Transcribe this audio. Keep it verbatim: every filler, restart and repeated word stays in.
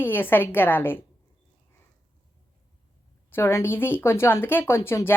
సరిగ్గా రాలేదు. చూడండి, ఇది కొంచెం అందుకే కొంచెం.